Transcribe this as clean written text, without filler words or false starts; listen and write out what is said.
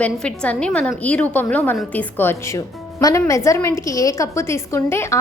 Benefits అన్నీ మనం ఈ రూపంలో మనం తీసుకోవచ్చు. మనం మెజర్మెంట్కి ఏ కప్పు తీసుకుంటే ఆ